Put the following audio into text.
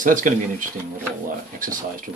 So that's going to be an interesting little exercise to